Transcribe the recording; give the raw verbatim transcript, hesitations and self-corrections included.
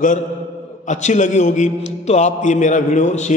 अगर अच्छी लगी होगी तो आप ये मेरा वीडियो शेयर।